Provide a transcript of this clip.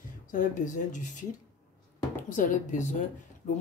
Vous avez besoin du fil. Vous avez besoin le